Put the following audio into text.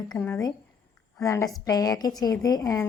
നിൽക്കുന്നത്. അതാണ്ട് സ്പ്രേ ഒക്കെ ചെയ്ത്.